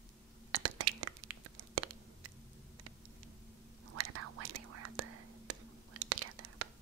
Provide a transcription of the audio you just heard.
But they. What about when they were at the together?